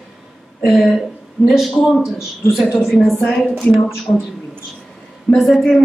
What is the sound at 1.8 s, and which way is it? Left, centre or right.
A woman's voice, centre.